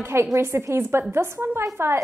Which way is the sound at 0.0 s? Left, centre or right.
Right.